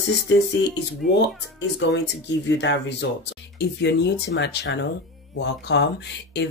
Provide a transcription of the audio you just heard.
Consistency is what is going to give you that result. If you're new to my channel, welcome. If